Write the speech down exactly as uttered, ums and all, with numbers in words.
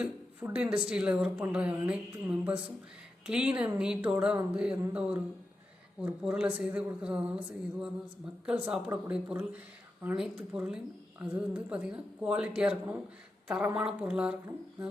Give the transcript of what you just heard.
Food இண்டஸ்ட்ரியில் work பண்ணுற அனைத்து மெம்பர்ஸும் க்ளீன் அண்ட் நீட்டோடு வந்து எந்த ஒரு ஒரு பொருளை செய்து கொடுக்குறதா இருந்தாலும் சரி, எதுவாக இருந்தாலும் சரி, மக்கள் சாப்பிடக்கூடிய பொருள் அனைத்து பொருளையும் அது வந்து பார்த்திங்கன்னா குவாலிட்டியாக இருக்கணும், தரமான பொருளாக இருக்கணும்.